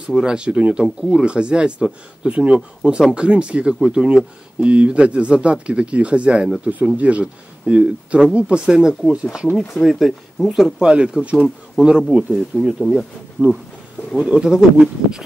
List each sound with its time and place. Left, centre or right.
0.0 s speech: centre
0.8 s speech: centre
9.5 s speech: centre
10.9 s speech: centre
12.0 s speech: centre
13.4 s speech: right